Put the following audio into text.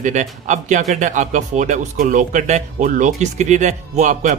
देना है। अब क्या करना है, आपका फोन है उसको लॉक करना है और लॉक की स्क्रीन है वो आपको यहाँ